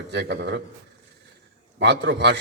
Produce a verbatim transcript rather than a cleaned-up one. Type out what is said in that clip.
చేయగలరు. మాతృభాష.